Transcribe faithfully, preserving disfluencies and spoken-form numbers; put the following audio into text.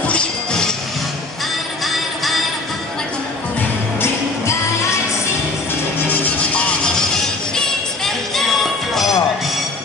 Ah.